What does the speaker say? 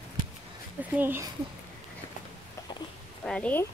With me. Okay, ready?